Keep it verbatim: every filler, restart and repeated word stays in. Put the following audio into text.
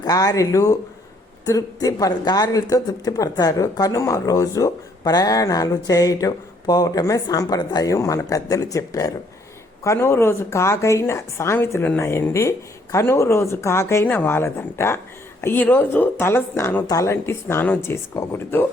గారెలు తృప్తి ప గారెలతో తృప్తి పడతారు. కనుమ రోజు ప్రయాణాలు చేయటం పోవటమే సాంప్రదాయం మన పెద్దలు చెప్పారు. కనుమ రోజు కాకైన సామెతలు ఉన్నాయండి. కనుమ రోజు కాకైనా వాలదంట. ఈరోజు తల స్నానం, తలంటి స్నానం చేసుకోకూడదు.